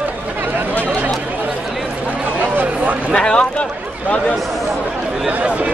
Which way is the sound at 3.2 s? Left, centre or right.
Left.